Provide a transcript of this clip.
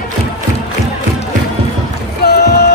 (no speech)